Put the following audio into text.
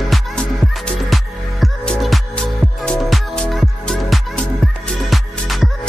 (no speech)